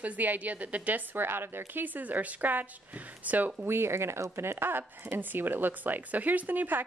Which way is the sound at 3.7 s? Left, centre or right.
Right.